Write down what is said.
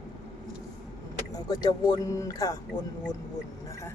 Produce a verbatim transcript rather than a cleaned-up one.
เราก็จะวนค่ะ วนวนวนนะคะ